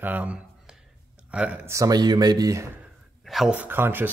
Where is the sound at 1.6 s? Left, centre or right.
Right.